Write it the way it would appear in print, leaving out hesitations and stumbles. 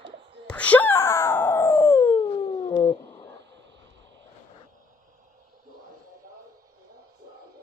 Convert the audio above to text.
Show!